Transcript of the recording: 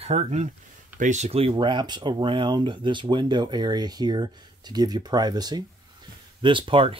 Curtain basically wraps around this window area here to give you privacy. This part